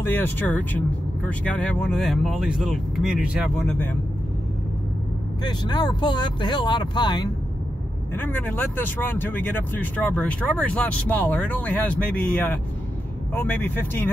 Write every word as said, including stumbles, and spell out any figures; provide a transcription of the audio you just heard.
L D S church, and of course you gotta have one of them. All these little communities have one of them. Okay, so now we're pulling up the hill out of Pine, and I'm gonna let this run until we get up through Strawberry. Strawberry's a lot smaller. It only has maybe, uh, oh, maybe fifteen